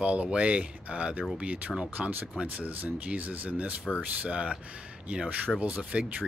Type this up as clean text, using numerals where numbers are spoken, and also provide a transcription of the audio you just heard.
Fall away, there will be eternal consequences. And Jesus in this verse, shrivels a fig tree.